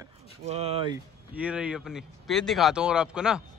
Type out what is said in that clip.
भाई ये रही अपनी पेज दिखाता हूँ और आपको ना।